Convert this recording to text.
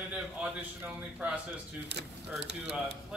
Audition only process to.